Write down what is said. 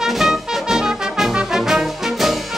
(no speech)